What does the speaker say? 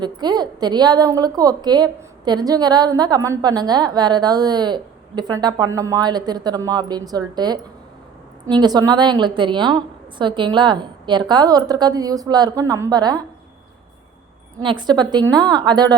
இருக்குது. தெரியாதவங்களுக்கு ஓகே, தெரிஞ்சவங்க யாராவது இருந்தால் கமெண்ட் பண்ணுங்கள். வேறு ஏதாவது டிஃப்ரெண்ட்டாக பண்ணணுமா இல்லை திருத்தணுமா அப்படின்னு சொல்லிட்டு நீங்கள் சொன்னால் தான் எங்களுக்கு தெரியும். ஸோ ஓகேங்களா, யாருக்காவது ஒருத்தருக்காவது இது யூஸ்ஃபுல்லாக இருக்கும்னு நம்புகிறேன். நெக்ஸ்ட்டு பார்த்திங்கன்னா அதோட.